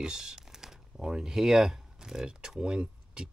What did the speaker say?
Or in here, they're 20.